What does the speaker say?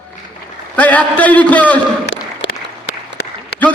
তাই একটাই রিকোয়েস্ট।